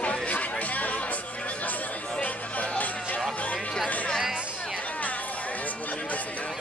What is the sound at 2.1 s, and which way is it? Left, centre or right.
Music, left.